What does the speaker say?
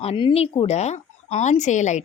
అన్నీ కూడా on sale.